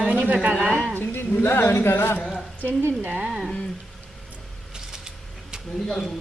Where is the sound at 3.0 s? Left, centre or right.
Right.